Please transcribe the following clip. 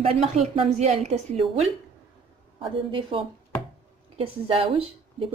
بعد ما خلطنا مزيان الكاس الأول غادي نضيفو الكاس الزاوج. نضيفو.